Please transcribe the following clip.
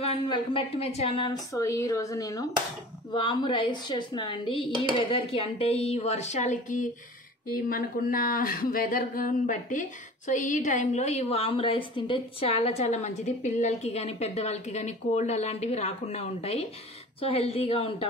Welcome back to my channel. So ఈరోజు నేను వాము రైస్ చేస్తున్నానండి. ఈ వెదర్కి, అంటే ఈ వర్షాలకి, ఈ మనకున్న వెదర్ బట్టి, సో ఈ టైంలో ఈ వాము రైస్ తింటే చాలా చాలా మంచిది. పిల్లలకి కానీ పెద్దవాళ్ళకి కానీ కోల్డ్ అలాంటివి రాకుండా ఉంటాయి. సో హెల్తీగా ఉంటాం.